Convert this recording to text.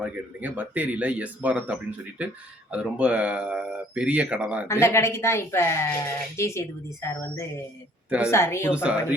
மாதிரி கேட்டிருந்தீங்க. பத்தேரியில் எஸ் பாரத் அப்படின்னு சொல்லிட்டு அது ரொம்ப பெரிய கடை தான். அந்த கடைக்கு தான் இப்போ விஜய் சேதுபதி சார் வந்து புதுசா ரீஓபன்.